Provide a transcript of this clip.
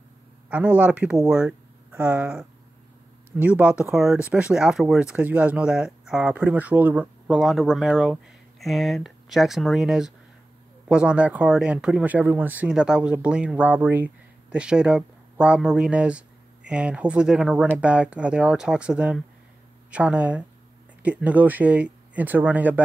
I know a lot of people were knew about the card, especially afterwards, because you guys know that pretty much Rolando Romero and Jackson Marinez was on that card, and pretty much everyone's seen that that was a blatant robbery. They straight up robbed Marinez, and hopefully they're going to run it back. There are talks of them trying to negotiate into running it back.